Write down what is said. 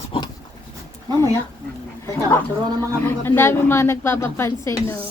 Mamaya. Teka, turuan ng mga Ang dami mga nagpapapansin, no.